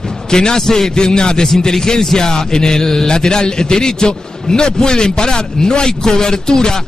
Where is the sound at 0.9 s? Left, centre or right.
Left.